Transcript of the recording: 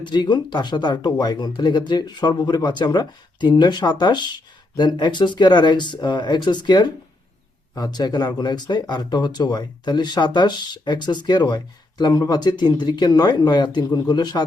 3 গুণ, তার সাথে আরেকটা ওয়াই গুণ। তাহলে এক্ষেত্রে সর্বোপরি পাচ্ছি আমরা 3 9 27, দেন এক্স স্কোয়ার আর x x square, আচ্ছা এখানে আর কোনো এক্স নাই, আরেকটা হচ্ছে ওয়াই, তাহলে 27 x square Y. তাহলে আমরা পাচ্ছি 3 তিরিকে 9, 9 আর 3 গুণ করলে 7।